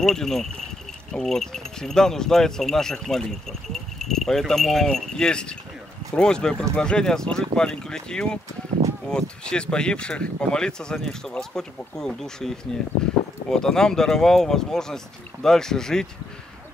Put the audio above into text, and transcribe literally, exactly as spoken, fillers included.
Родину, вот, всегда нуждается в наших молитвах. Поэтому есть просьба и предложение служить маленькую литию, вот, в честь погибших, помолиться за них, чтобы Господь упокоил души их. Вот, а нам даровал возможность дальше жить.